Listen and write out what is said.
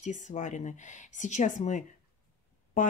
Сварены. Сейчас мы